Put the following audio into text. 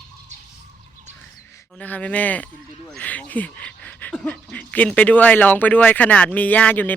นะคะแม่แม่ๆ กินไปด้วยร้องไปด้วยขนาดมีหญ้าอยู่ใน